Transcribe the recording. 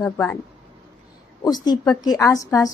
भगवान। उस दीपक के आसपास।